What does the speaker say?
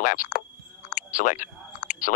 Collapse. Select. Select.